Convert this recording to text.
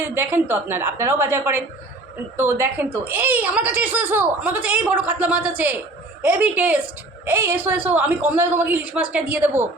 দেখেন তো, আপনারাও বাজার করেন তো, দেখেন তো, এই আমার কাছে এসো এসো, আমার কাছে এই বড় কাতলা মাছ আছে, হেভি টেস্ট, এই এসো এসো, আমি কম দামে তোমাকে ইলিশ মাছটা দিয়ে দেবো।